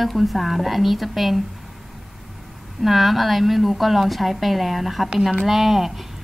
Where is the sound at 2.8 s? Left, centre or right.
Centre.